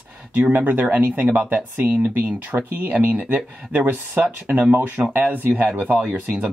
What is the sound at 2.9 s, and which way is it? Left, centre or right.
Speech, right.